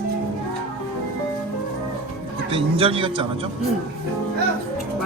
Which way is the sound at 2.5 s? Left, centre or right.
Centre.